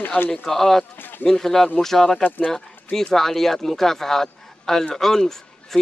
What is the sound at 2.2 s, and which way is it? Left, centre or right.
Speech, left.